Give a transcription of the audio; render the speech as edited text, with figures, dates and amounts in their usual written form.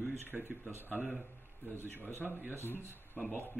Möglichkeit gibt, dass alle sich äußern. Erstens, man braucht